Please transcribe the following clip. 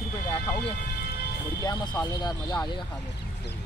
रुपये का खाओगे, बढ़िया मसालेदार, मज़ा आ जाएगा खा के।